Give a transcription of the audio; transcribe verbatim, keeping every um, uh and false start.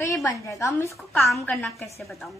तो ये बन जाएगा। हम इसको काम करना कैसे बताऊँ।